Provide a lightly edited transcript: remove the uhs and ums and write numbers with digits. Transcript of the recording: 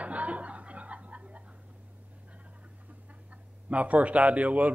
My first idea was,